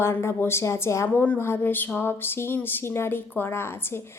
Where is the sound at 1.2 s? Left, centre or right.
Left.